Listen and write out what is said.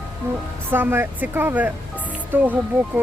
Ну, саме цікаве, з того боку.